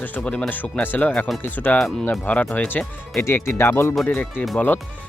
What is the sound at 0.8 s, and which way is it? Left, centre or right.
Speech, left.